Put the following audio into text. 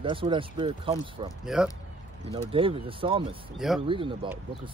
That's where that spirit comes from. Yep. You know, David, the psalmist, we're reading about, Book of